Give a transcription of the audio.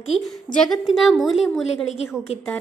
ಜಗತ್ತಿನ ಮೂಲೆ ಮೂಲೆಗಳಿಗೆ ಹೋಗಿದ್ದಾರೆ.